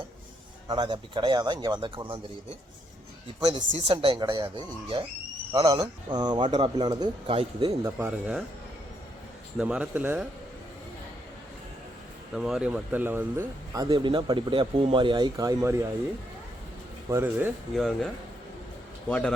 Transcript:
ஆனால் அது அப்படி கிடையாதான். இங்கே வந்ததுக்கப்புறம் தான் தெரியுது. இப்போ இது சீசன் டைம் கிடையாது இங்கே. ஆனாலும் வாட்டர் ஆப்பிளானது காய்க்குது. இந்த பாருங்கள், இந்த மரத்தில் இந்த மாதிரி மரத்தில் வந்து அது எப்படின்னா படிப்படியாக பூ மாதிரி ஆகி காய் மாதிரி ஆகி வருது. இங்கே பாருங்க, வாட்டர்.